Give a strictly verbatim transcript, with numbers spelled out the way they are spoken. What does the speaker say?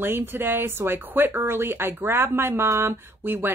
Lame today, so I quit early. I grabbed my mom. We went